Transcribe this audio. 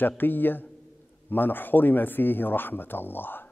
Şakiyye men hurime fihi rahmetallah.